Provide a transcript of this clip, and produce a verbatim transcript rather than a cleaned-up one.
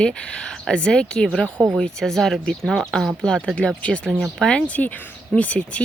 За які враховується заробітна плата для обчислення пенсій, місяці.